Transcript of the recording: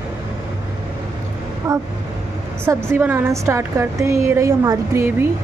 अब सब्ज़ी बनाना स्टार्ट करते हैं। ये रही हमारी ग्रेवी।